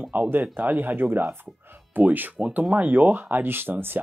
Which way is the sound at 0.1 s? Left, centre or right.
Right.